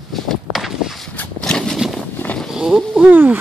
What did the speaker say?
Ooh.